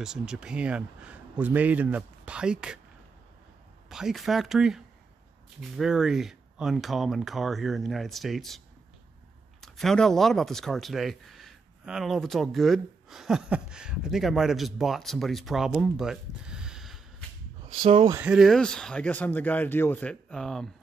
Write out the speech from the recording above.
In Japan, was made in the Pike factory. Very uncommon car here in the United States. Found out a lot about this car today. I don't know if it's all good. I think I might have just bought somebody's problem, but so it is. I guess I'm the guy to deal with it.